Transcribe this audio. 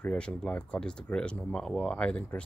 Creation of life. God is the greatest no matter what, higher than Christ.